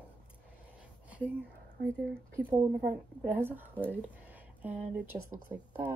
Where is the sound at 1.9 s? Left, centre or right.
Centre.